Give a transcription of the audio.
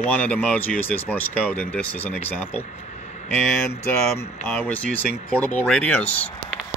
One of the modes used is Morse code, and this is an example. And I was using portable radios.